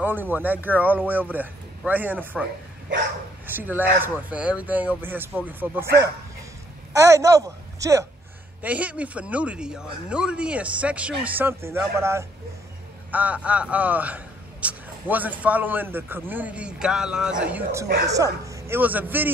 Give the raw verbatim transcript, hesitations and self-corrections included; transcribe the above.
Only one, that girl all the way over there, right here in the front. She the last one, fam. Everything over here spoken for. But fam, hey, Nova, chill. They hit me for nudity, y'all. Nudity and sexual something. But I, I, I uh, wasn't following the community guidelines of YouTube or something. It was a video.